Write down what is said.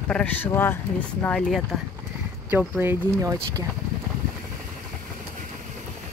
Прошла весна, лето, теплые денечки.